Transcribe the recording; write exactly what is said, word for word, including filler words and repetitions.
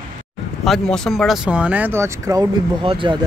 आज मौसम बड़ा सुहाना है तो आज क्राउड भी बहुत ज़्यादा है।